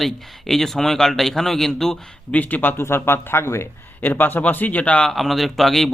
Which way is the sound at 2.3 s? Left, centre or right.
Left.